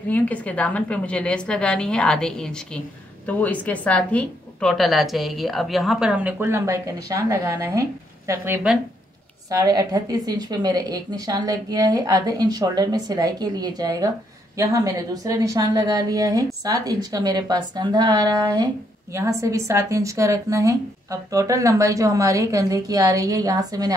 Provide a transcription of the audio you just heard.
रही हूँ कि इसके दामन पे मुझे लेस लगानी है आधे इंच की, तो वो इसके साथ ही टोटल आ जाएगी। अब यहाँ पर हमने कुल लंबाई का निशान लगाना है। तकरीबन 38.5 इंच पे मेरा एक निशान लग गया है। आधे इंच शोल्डर में सिलाई के लिए जाएगा। यहाँ मैंने दूसरा निशान लगा लिया है। 7 इंच का मेरे पास कंधा आ रहा है, यहाँ से भी 7 इंच का रखना है। अब टोटल लंबाई जो हमारे कंधे की आ रही है, यहाँ से मैंने।